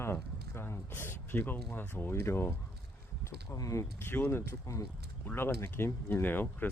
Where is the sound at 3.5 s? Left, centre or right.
Left.